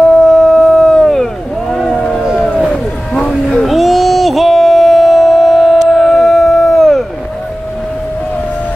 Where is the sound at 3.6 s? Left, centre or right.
Centre.